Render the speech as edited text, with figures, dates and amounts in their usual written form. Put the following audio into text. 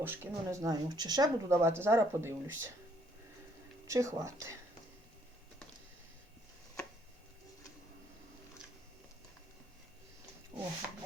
Ложки, ну не знаю, чи ще буду давати, зараз подивлюся. Чи хватить. О.